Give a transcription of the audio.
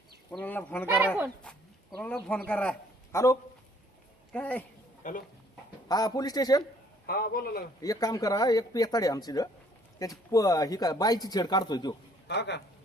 कोणाला फोन करा. करा फोन. कोणाला फोन करा. हॅलो. काय? हॅलो. हा, पोलीस स्टेशन. हा, बोला ना. एक काम करा, एक पेताडे आमची इथं. त्याची ही काय बाईची छेड काढतोय तो. हा का?